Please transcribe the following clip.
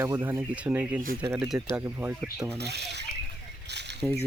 ব্যবধানে কিছু নেই, কিন্তু এই জায়গাটা যেতে আগে ভয় করতো মানুষ। এই যে।